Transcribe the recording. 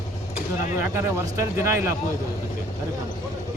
ಇದು ನಮಗೆ ಯಾಕಂದರೆ ವರ್ಷದಲ್ಲಿ ದಿನ ಇಲ್ಲ ಇದು ನಮಗೆ ಕಾರ್ಯಕ್ರಮ.